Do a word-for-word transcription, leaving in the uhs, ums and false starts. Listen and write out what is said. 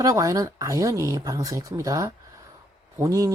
철하고 아연은 아연이 반응성이 큽니다. 본인이.